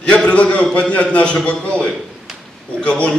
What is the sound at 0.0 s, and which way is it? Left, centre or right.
A man's voice, left.